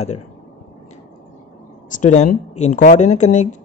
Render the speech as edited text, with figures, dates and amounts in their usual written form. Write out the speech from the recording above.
Student, in coordinate